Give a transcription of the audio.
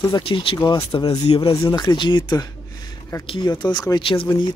Tudo aqui a gente gosta, Brasil. Brasil, não acredito. Aqui, ó, todas as cobertinhas bonitas.